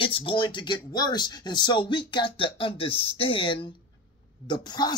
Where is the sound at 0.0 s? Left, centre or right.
Left.